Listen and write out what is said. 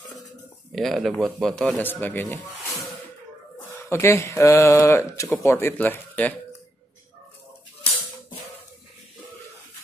Ya, ada buat botol dan sebagainya. Oke, cukup worth it lah ya.